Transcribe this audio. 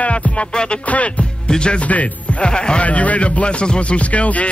Shout out to my brother Chris. You just did. All right, you ready to bless us with some skills? Yeah.